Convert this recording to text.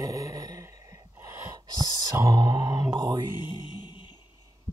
Sans bruit.